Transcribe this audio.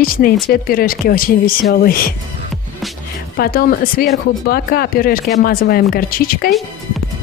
И цвет пюрешки очень веселый. Потом сверху бока пюрешки обмазываем горчичкой.